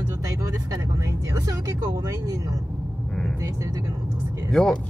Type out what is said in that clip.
状態どうですかね、このエンジン。私も結構このエンジンの運転してる時の音好きです。いや。